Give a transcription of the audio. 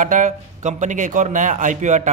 Tata company का एक और नया आईपीओ है।